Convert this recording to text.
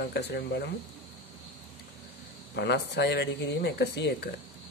අංක ඇසුරෙන් බලමු. 56 වැඩි කිරීම 101.